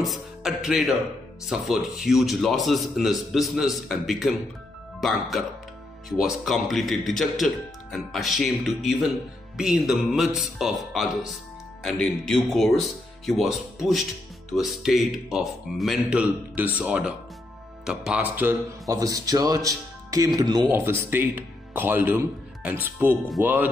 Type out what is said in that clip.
A trader suffered huge losses in his business and became bankrupt. He was completely dejected and ashamed to even be in the midst of others. And in due course, he was pushed to a state of mental disorder. The pastor of his church came to know of his state, called him and spoke words.